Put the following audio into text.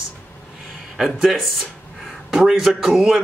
And this brings a glimmer.